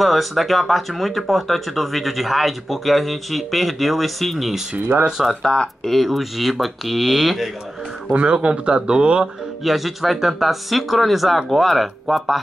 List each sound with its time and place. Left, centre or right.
0.0 s speech: centre
4.7 s speech: right
5.0 s speech: centre
5.4 s speech: centre
5.9 s speech: centre
8.1 s speech: right
9.6 s speech: centre